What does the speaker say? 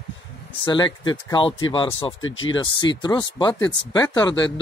selected cultivars of the genus Citrus, but it's better than